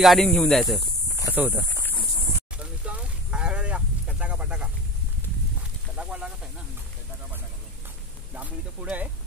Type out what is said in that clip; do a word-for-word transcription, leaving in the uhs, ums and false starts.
गाडीने घेऊन जायचं असं होतं. तर मित्रांनो, खायला या चटाका पटाका, चटाका पटाकाच आहे ना, चटाका पटाका. जांभूळ इथं पुढे आहे.